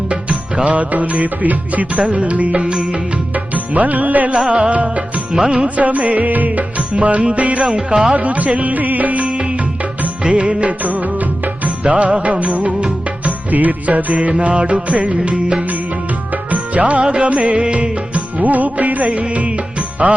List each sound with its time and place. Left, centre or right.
0.1 s music: right
4.4 s music: right
5.3 s music: right
7.6 s music: right
8.1 s music: right
9.2 s music: right
11.8 s music: right
16.3 s music: right
20.0 s music: right